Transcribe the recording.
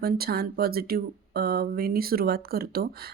पण छान पॉझिटिव्ह वेनी सुरुवात करतो.